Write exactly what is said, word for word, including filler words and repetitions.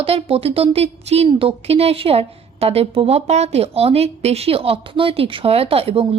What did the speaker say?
ভারতের প্রতিদ্বন্দ্বী চীন দক্ষিণ এশিয়ার তাদের প্রভাব বাড়াতে অনেক বেশি অর্থনৈতিক সহায়তা এবং।